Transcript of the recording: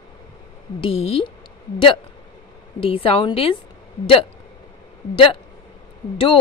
D, D. D sound is D, D, dog.